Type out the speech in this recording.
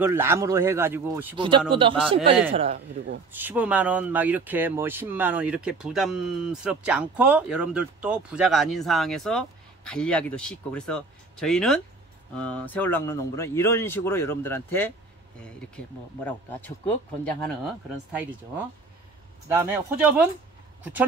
이걸 나무로 해가지고 15만 원 부작보다 훨씬 빨리 자라. 그리고 15만 원 막 이렇게 뭐 10만 원 이렇게 부담스럽지 않고 여러분들 또 부자가 아닌 상황에서 관리하기도 쉽고, 그래서 저희는 세월랑로 농부는 이런 식으로 여러분들한테 이렇게 뭐라고 할까, 적극 권장하는 그런 스타일이죠. 그 다음에 호접은 9,000.